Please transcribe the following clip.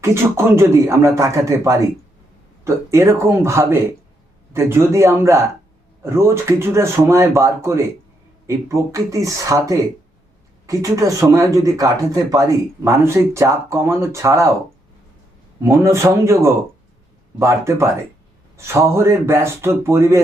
কিছুক্ষণ যদি আমরা তাকাতে পারি, তো এরকমভাবে যদি আমরা রোজ কিছুটা সময় বার করে এই প্রকৃতির সাথে কিছুটা সময় যদি কাটাতে পারি, মানসিক চাপ কমানো ছাড়াও মনোসংযোগও বাড়তে পারে। শহরের ব্যস্ত পরিবেশ।